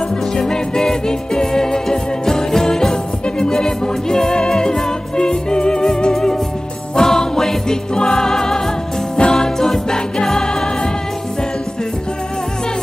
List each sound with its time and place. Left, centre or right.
0.4 s music: centre